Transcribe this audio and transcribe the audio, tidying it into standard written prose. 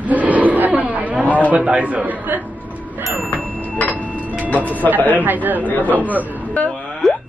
Appetizer. Matsuzaka M. Appetizer.